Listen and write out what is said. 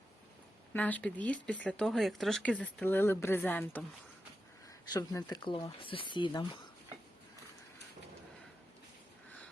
Наш під'їзд після того, як трошки застелили брезентом, щоб не текло сусідам.